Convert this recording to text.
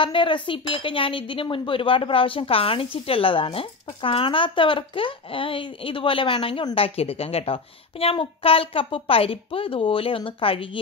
റെസിപ്പിയൊക്കെ ഞാൻ ഇതിനു മുൻപ് ഒരുപാട് പ്രാവശ്യം കാണിച്ചിട്ടുള്ളതാണ്. അപ്പം കാണാത്തവർക്ക് ഇതുപോലെ വേണമെങ്കിൽ ഉണ്ടാക്കിയെടുക്കാം കേട്ടോ. അപ്പം ഞാൻ 3/4 കപ്പ് പരിപ്പ് ഇതുപോലെ ഒന്ന് കഴുകി.